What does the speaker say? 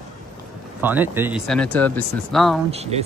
Found it, the Senator Business Lounge. Yes.